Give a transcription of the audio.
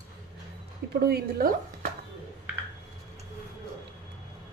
ఇప్పుడు ఇందులో